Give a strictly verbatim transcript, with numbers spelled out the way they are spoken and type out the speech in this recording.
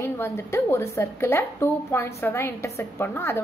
வந்துட்டு ஒரு சர்க்கிளை டூ பாயிண்ட்ஸில் தான் இன்டர்செக்ட் பண்ணும். அதை.